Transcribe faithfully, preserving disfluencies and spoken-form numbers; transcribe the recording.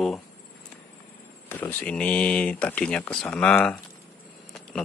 Terus ini tadinya ke sana.